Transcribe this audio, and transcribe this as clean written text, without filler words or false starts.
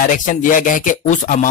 Direction दिया गया है कि उस अमाउंट।